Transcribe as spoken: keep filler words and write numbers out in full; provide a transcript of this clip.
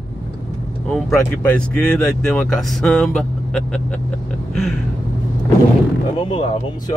Vamos pra aqui pra esquerda, aí tem uma caçamba. Mas vamos lá, vamos se